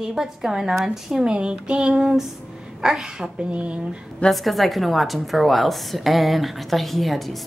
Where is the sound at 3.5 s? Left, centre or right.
Right.